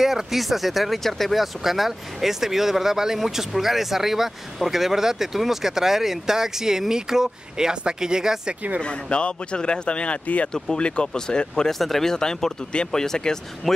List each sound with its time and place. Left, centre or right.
0.0 s speech: centre
8.8 s speech: left
10.5 s speech: left